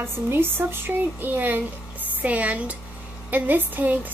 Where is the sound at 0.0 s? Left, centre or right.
Right.